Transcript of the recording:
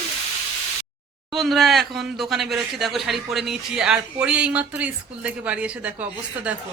বন্ধুরা এখন দোকানে বেরোচ্ছি, দেখো শাড়ি পরে নিয়েছি, আর পরে এইমাত্র স্কুল থেকে বাড়ি এসে দেখো অবস্থা দেখো।